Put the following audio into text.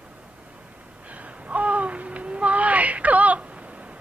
Oh, Michael.